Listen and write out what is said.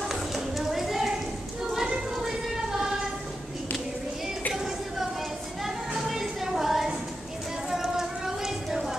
See the wizard, the wonderful Wizard of Oz. Here he is, the Wizard of Oz, if ever a wiz there was, if ever a wiz there was.